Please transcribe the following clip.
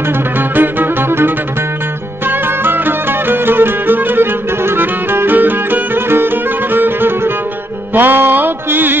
Πότε.